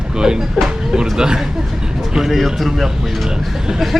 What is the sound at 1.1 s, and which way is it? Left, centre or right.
Speech, right.